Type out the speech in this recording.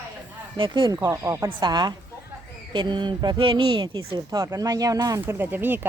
ในคืนของออกพรรษา เป็นประเพณีที่สืบทอดกันมายาวนานเพิ่นก็จะมี